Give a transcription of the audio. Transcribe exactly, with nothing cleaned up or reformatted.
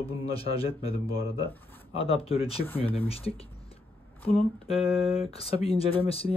Bununla şarj etmedim bu arada. Adaptörü çıkmıyor demiştik. Bunun e, kısa bir incelemesini